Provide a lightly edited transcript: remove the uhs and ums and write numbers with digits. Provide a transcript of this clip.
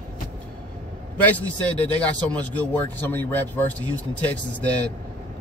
Basically said that they got so much good work and so many reps versus the Houston Texans that